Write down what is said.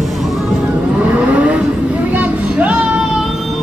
Here we got Joe.